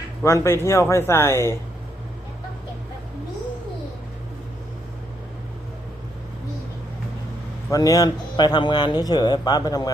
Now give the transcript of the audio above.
วันไปเที่ยวค่อยใส่ แล้วต้องเก็บแบบนี้ นี่ วันนี้ไปทำงานเฉยๆป้าไปทำงาน